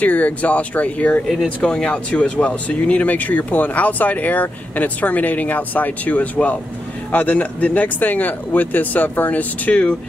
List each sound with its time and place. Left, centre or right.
0.0 s speech: left
1.2 s speech: centre
1.6 s speech: centre